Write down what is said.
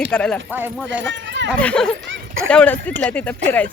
करायला. पाय मोजायला. तेवढंच तिथल्या तिथं फिरायचं.